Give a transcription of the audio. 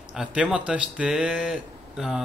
А темата ще е